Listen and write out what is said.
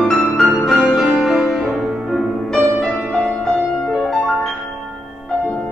(no speech)